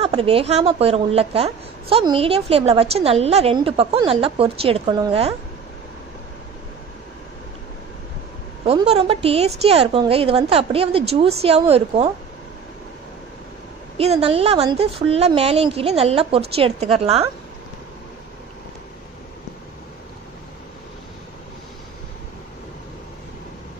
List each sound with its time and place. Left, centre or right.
0.0 s a woman's voice: right
8.6 s a woman's voice: right
13.9 s a woman's voice: right